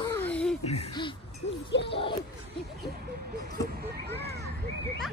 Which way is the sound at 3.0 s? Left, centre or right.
Right.